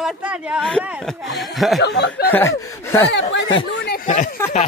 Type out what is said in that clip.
Batalla, a ver. ¿Cómo? No, después del lunes.